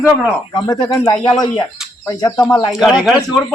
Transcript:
ગમે તે કઈ લાઈ આલો યાર, પૈસા તમારે લાઈ આલો. ઘરે ઘરે ચોર.